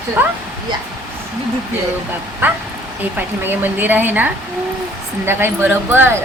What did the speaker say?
देव बाप्पा. हे पाठीमागे मंदिर आहे ना, संध्याकाळी बरोबर.